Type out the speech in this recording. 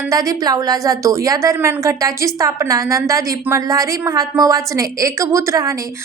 नंदादीप लावला जातो. या दरम्यान घटाची स्थापना, नंदादीप, मल्हारी महात्म्य वाचणे, एकभूत राहणे.